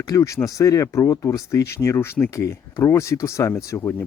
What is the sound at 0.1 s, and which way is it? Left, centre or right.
Speech, left.